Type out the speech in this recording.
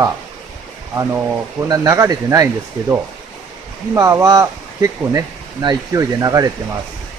こんな流れてないんですけど、今は結構ね、な勢いで流れてます。